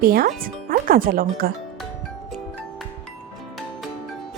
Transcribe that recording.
পেঁয়াজ আর কাঁচা লঙ্কা।